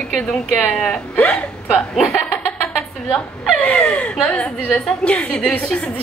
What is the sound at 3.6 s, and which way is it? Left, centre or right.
A woman's voice, left.